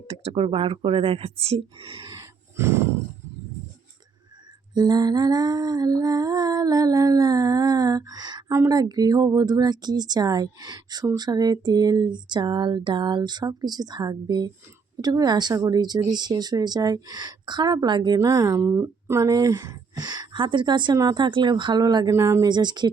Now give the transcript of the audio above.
একটা একটা করে বার করে দেখাচ্ছি। লা লা লা লা লা লা লা। আমরা গৃহবধূরা কী চাই? সংসারে তেল, চাল, ডাল সব কিছু থাকবে, এটুকুই আশা করি। যদি শেষ হয়ে যায় খারাপ লাগে না, মানে হাতের কাছে না থাকলে ভালো লাগে না, মেজাজ।